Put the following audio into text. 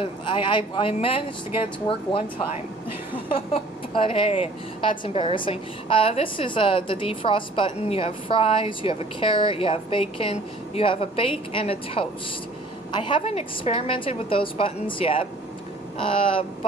I managed to get it to work one time. But hey, that's embarrassing. This is the defrost button. You have fries, you have a carrot, you have bacon, you have a bake and a toast. I haven't experimented with those buttons yet, but